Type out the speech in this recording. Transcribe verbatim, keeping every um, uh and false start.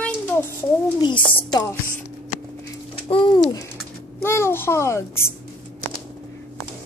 The holy stuff. Ooh, little hugs.